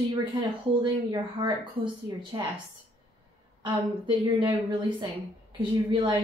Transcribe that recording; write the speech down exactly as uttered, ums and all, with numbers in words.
You were kind of holding your heart close to your chest, um, that you're now releasing because you realize.